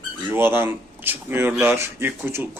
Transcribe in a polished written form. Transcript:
Yuvadan çıkmıyorlar. İlk